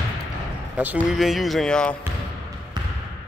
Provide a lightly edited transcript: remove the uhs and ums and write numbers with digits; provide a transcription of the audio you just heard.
That's what we've been using, y'all.